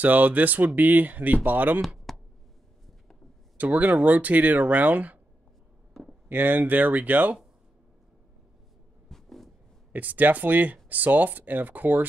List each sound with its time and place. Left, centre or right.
0.0 s speech: right
2.1 s music: centre
3.5 s speech: right
6.2 s speech: right
9.1 s a sound: centre
9.9 s speech: right